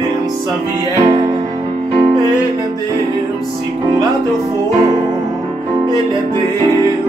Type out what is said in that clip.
Doença vier, Ele é Deus. Se curado eu for, Ele é Deus.